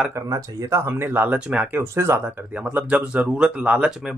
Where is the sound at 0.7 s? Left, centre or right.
Right.